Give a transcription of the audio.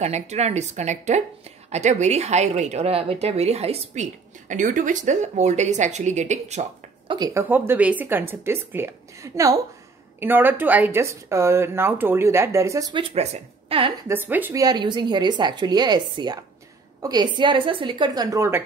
Connected and disconnected at a very high rate or at a very high speed, and due to which the voltage is actually getting choked. Okay, I hope the basic concept is clear. Now, in order to, I just now told you that there is a switch present, and the switch we are using here is actually a SCR. Okay, SCR is a silicon control